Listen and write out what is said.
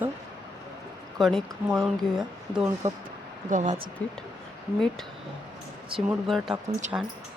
कणिक मळून घेऊया. 2 कप गव्हाचं पीठ, मीठ चिमूटभर टाकून छान.